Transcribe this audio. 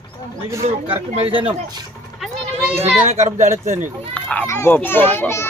నీకు ఇప్పుడు correct medicine తింటేనే కడుపు జాడిస్తుంది నీకు. అబ్బో.